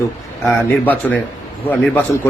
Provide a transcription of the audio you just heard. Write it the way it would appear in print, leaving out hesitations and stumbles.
নির্বাচন।